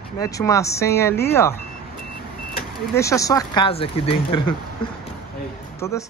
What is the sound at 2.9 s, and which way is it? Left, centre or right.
Speech, centre.